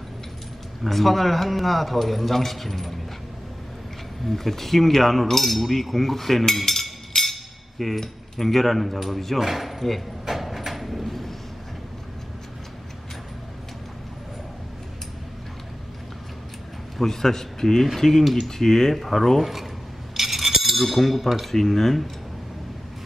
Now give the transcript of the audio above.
선을 하나 더 연장시키는 겁니다. 그러니까 튀김기 안으로 물이 공급되는 게 연결하는 작업이죠. 예. 보시다시피 튀김기 뒤에 바로 물을 공급할 수 있는.